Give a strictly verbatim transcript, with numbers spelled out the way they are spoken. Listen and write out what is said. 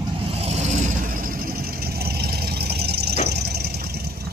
(no speech)